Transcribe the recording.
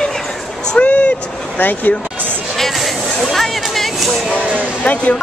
Sweet. Thank you. Animix. Hi, Animix. Thank you.